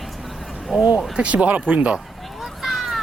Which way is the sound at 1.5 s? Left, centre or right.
Right.